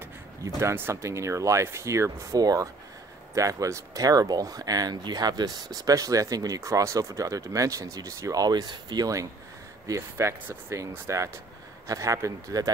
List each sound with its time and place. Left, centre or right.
0.6 s speech: right
2.3 s speech: right
9.8 s speech: right